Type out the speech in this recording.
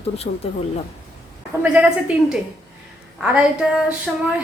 নতুন সন্ধ্যে বললাম। এখন বেজে গেছে 3টে, 2:30টার সময়।